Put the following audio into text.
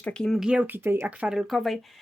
Takiej mgiełki tej akwarelkowej.